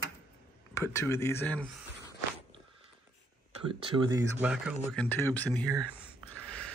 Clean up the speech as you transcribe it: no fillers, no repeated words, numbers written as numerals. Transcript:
Put two of these in. Put two of these wacko looking tubes in here.